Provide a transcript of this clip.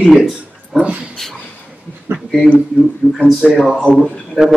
Idiot. Huh? Okay, you can say however.